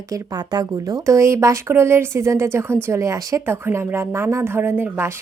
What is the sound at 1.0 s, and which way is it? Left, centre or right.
Speech, right.